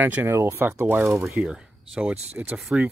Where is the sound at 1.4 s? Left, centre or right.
Centre.